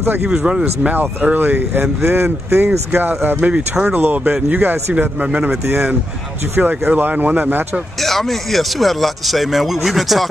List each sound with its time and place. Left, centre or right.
0.2 s speech: centre
0.8 s speech: right
2.0 s speech: right
3.3 s speech: centre
3.9 s speech: right
8.0 s speech: centre